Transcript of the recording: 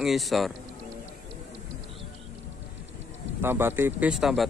Ngisor. Tambah tipis, tambah.